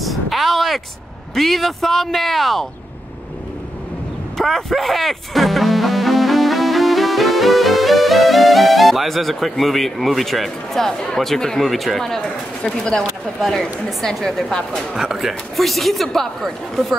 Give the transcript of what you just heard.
Alex, be the thumbnail! Perfect! Liza has a quick movie trick. What's up? What's your quick movie trick? Come on over. For people that want to put butter in the center of their popcorn. Okay. First you get some popcorn.